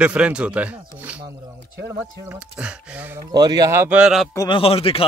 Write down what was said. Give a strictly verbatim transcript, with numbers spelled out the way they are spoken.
Difference होता है। छेड़ मत छेड़ मत। और यहाँ पर आपको मैं और दिखा।